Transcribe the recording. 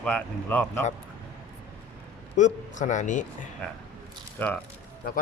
ว่าหนึ่งรอบเนาะ ครับ ปึ๊บขนาดนี้ ก็ แล้วก็